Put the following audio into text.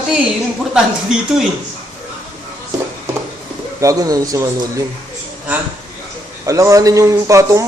Yung importante dito eh. Gago na sa manual yun. Ha? Alanganin yung patong mo.